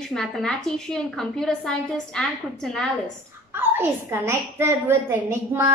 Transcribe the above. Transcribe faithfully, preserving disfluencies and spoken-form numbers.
Mathematician, computer scientist, and cryptanalyst. How is connected with Enigma?